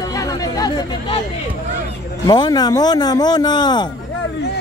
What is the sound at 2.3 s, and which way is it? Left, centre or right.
A man's voice, centre.